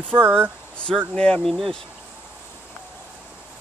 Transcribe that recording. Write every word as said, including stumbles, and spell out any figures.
Prefer certain ammunition.